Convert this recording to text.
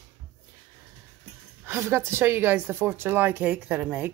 I forgot to show you guys the 4th of July cake that I make.